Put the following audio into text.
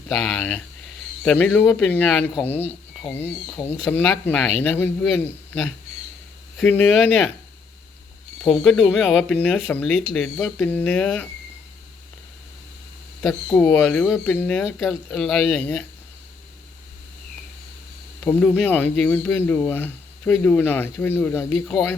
ตาไง แต่ไม่รู้ว่าเป็นงานของสำนักไหนนะเพื่อนๆนะ คือเนื้อเนี่ย ผมก็ดูไม่ออกว่าเป็นเนื้อสำริดหรือว่าเป็นเนื้อ ตะกั่วหรือว่าเป็นเนื้ออะไรอย่างเงี้ย ผมดูไม่ออกจริงๆเพื่อนๆดูอะช่วยดูหน่อยช่วยดูหน่อยวิเคราะห์ให้